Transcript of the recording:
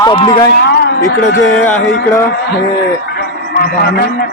Public आहे इकडं जे आहे इकडं हे वाहनं.